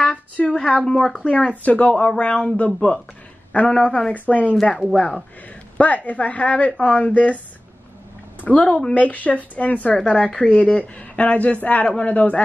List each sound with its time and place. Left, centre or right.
0.0 s speech: left
1.2 s a woman's voice: left
5.8 s a woman's voice: left
8.4 s a woman's voice: left